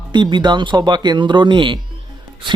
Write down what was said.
বিধানসভা কেন্দ্র নিয়ে।